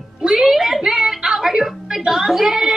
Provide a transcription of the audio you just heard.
We've been out. Are you done?